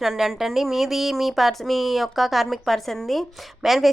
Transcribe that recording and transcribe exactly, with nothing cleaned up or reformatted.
అంటండి. మీది మీ పర్స మీ యొక్క కార్మిక్ పర్సన్ది మేనిఫెస్ట్.